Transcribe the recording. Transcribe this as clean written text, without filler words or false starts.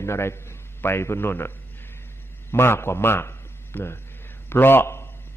อะไรไปพนนน่ะ มากกว่ามากนะเพราะ